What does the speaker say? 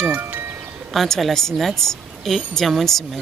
Entre la CINAT et Diamond Cement.